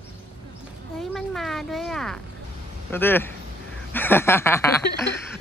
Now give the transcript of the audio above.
เฮ้ยมันมาด้วยอ่ะ ดูดิ